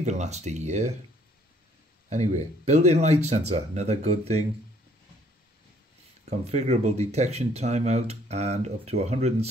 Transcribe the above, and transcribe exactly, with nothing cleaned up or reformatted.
Even last a year. Anyway, built-in light sensor, another good thing. Configurable detection timeout and up to a hundred and